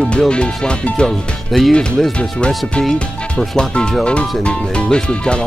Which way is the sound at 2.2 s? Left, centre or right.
Left.